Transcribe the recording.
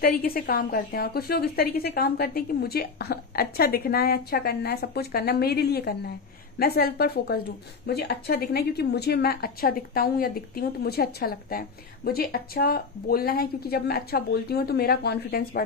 तरीके से काम करते हैं। और कुछ लोग इस तरीके से काम करते हैं कि मुझे अच्छा दिखना है, अच्छा करना है, सब कुछ करना है, मेरे लिए करना है, मैं सेल्फ पर फोकस्ड हूँ, मुझे अच्छा दिखना है क्योंकि मैं अच्छा दिखता हूँ या दिखती हूँ तो मुझे अच्छा लगता है, मुझे अच्छा बोलना है क्योंकि जब मैं अच्छा बोलती हूँ तो मेरा कॉन्फिडेंस बढ़ता।